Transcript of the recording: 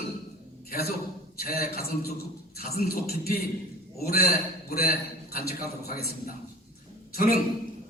계속 제 가슴속 깊이 오래오래 간직하도록 하겠습니다. 저는.